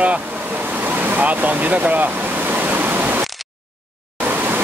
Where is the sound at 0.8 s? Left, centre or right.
Right.